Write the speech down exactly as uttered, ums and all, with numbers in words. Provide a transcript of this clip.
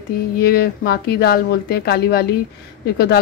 ये माँ की दाल बोलते हैं, काली वाली, इसको दाल।